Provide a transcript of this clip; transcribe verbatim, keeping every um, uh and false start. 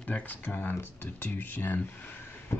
Dex Constitution.